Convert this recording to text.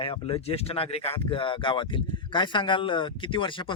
आहे आपलं ज्येष्ठ नागरिक आहात गावातील, काय सांगाल, किती वर्षापासून?